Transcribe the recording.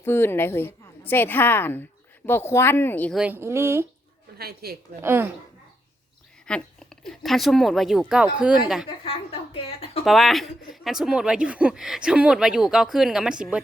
ฟืนได้เฮ้ยใส่ถ่านบ่ควันอีกเฮ้ยอีหลี มันไฮเทคเลย เออ หัก คันสมมุติว่าอยู่เก้าคืนกะ ค้างเตาแก๊ส เพราะว่าคันสมมุติว่าอยู่ เก้าคืนก็มันสิเบิด